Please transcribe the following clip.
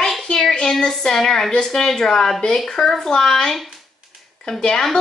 Right here in the center, I'm just going to draw a big curved line, come down